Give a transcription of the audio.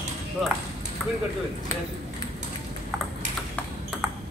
थोड़ा स्पिन करते हुए, यस।